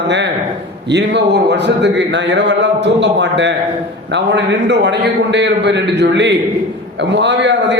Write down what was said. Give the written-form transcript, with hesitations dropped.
இனிமே ஒரு வருஷத்துக்கு நான் இரவெல்லாம் தூங்க மாட்டேன், நான் உன்னை நின்று வணங்கிக் கொண்டே இருப்பேன் என்று சொல்லி முஆவியா ரலியல்லாஹு.